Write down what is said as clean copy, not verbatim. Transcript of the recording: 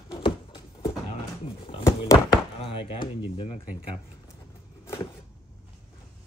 Tháo ra 80 luôn, tháo ra hai cái để nhìn cho nó thành cặp.